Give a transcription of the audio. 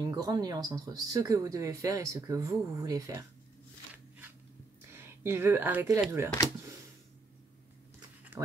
Une grande nuance entre ce que vous devez faire et ce que vous, vous voulez faire. Il veut arrêter la douleur.